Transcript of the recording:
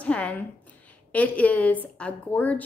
10. It is a